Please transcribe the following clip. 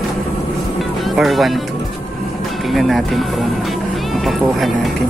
Or 1-2. Tingnan natin kung makukuha natin.